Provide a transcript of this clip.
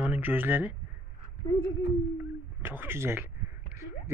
Onun gözleri çok güzel.